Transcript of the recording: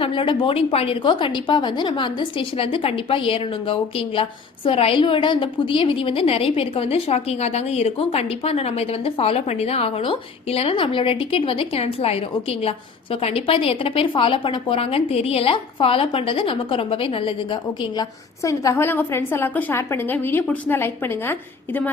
நம்மளோட boarding point இருக்கோ கண்டிப்பாக வந்து நம்ம அந்த ஸ்டேஷன்லேருந்து கண்டிப்பாக ஏறணுங்க. ஓகேங்களா? ஸோ ரயில்வேயோட அந்த புதிய விதி வந்து நிறைய பேருக்கு வந்து ஷாக்கிங்காக தாங்க இருக்கும். கண்டிப்பாக நம்ம இதை வந்து ஃபாலோ பண்ணி தான் ஆகணும். இல்லைன்னா நம்மளோட டிக்கெட் வந்து கேன்சல் ஆயிரும். ஓகேங்களா? ஸோ கண்டிப்பாக இதை எத்தனை பேர் ஃபாலோ பண்ண போகிறாங்கன்னு தெரியல. ஃபாலோ பண்ணுறது நமக்கு ரொம்பவே நல்லதுங்க. ஓகேங்களா? ஸோ இந்த தகவலை உங்கள் ஃப்ரெண்ட்ஸ் எல்லாருக்கும் ஷேர் பண்ணுங்கள். வீடியோ பிடிச்சிருந்தா லைக் பண்ணுங்கள். இது.